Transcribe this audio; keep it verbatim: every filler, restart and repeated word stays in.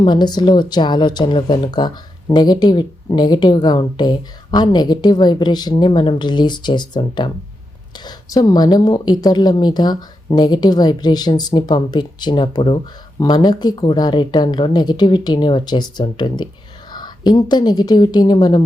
మనసులో వచ్చే ఆలోచనలు కనుక నెగటివ్ నెగటివ్గా ఉంటే ఆ నెగటివ్ వైబ్రేషన్ని మనం రిలీజ్ చేస్తుంటాం. సో మనము ఇతరుల మీద నెగటివ్ వైబ్రేషన్స్ని పంపించినప్పుడు మనకి కూడా రిటర్న్లో నెగటివిటీని వచ్చేస్తుంటుంది. ఇంత నెగటివిటీని మనం.